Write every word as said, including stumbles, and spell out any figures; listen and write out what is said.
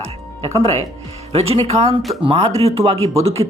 ಯಾಕಂದ್ರೆ ರಜನಿಕಾಂತ್ ಮಾದರಿಯುತವಾಗಿ ಬದುಕಿ.